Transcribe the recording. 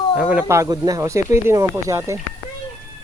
Ay, napagod na. O sige, pwede naman po si ate.